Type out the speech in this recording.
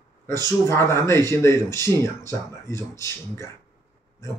来抒发他内心的一种信仰上的一种情感，能。